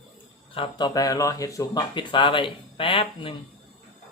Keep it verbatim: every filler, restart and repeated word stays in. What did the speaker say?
ครับต่อไปรอเห็ดสุกเนาะปิดฝาไว้แป๊บหนึ่ง